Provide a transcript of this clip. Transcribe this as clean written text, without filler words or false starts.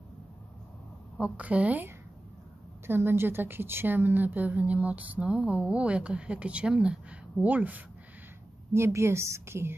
Ok. Ten będzie taki ciemny pewnie mocno. O, jaki ciemny. Wolf. Niebieski.